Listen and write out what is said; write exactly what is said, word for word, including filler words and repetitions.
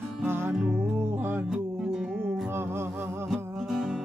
Anoa noa.